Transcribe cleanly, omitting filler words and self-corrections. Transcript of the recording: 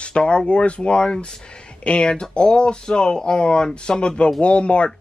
Star Wars ones, and also on some of the Walmart